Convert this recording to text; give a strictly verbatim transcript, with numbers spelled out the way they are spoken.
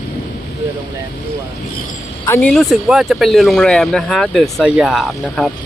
เรือโรงแรมรั่ว อันนี้รู้สึกว่าจะเป็นเรือโรงแรมนะฮะเดอะสยามนะครับ